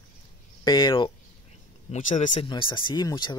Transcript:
Pero muchas veces no es así, muchas